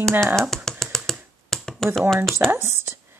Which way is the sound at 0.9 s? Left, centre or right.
Centre.